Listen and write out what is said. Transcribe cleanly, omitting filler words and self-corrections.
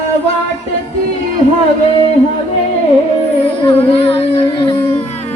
वाटती हवे हवे.